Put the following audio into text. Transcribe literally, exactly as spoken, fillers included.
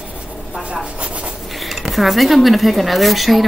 So I think I'm going to pick another shade.